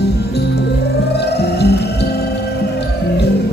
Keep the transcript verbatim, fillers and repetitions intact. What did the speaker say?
(no speech)